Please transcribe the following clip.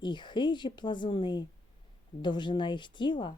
і хижі плазуни. Довжина їх тіла.